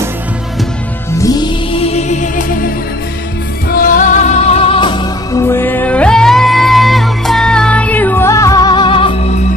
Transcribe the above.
Near, far, wherever you are.